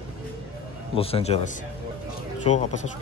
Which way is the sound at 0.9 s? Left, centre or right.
Left.